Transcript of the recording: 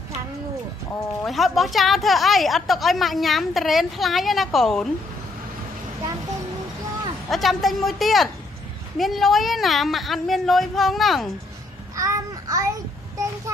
ខាងនោះ អូយហើយបោះចោលធ្វើអីអត់ទុកឲ្យម៉ាក់ញ៉ាំតរេនថ្លៃណាកូន ចាំទិញមួយទៀត ចាំទិញមួយទៀតមានលុយឯណាម៉ាក់អត់មានលុយផងហ្នឹង អមឲ្យទិញ។